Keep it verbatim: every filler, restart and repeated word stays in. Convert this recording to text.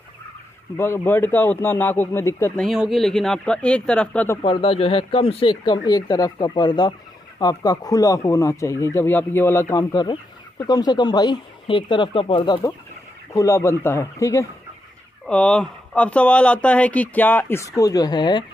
Bird का उतना नाक उक में दिक्कत नहीं होगी, लेकिन आपका एक तरफ का तो पर्दा जो है कम से कम एक तरफ का पर्दा आपका खुला होना चाहिए। जब आप ये वाला काम कर रहे हैं तो कम से कम भाई एक तरफ का पर्दा तो खुला बनता है, ठीक है। अब सवाल आता है कि क्या इसको जो है।